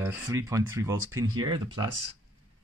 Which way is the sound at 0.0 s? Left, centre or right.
Centre.